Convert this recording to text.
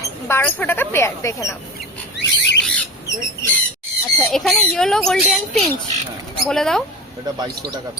1200 টাকা পেয়ার, দেখে নাও। আচ্ছা, এখানে ইয়েলো গোল্ডিয়ান ফিঞ্চ বলে দাও। এটা 2200 টাকা।